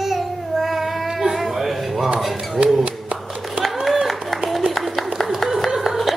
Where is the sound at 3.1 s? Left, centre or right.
Right.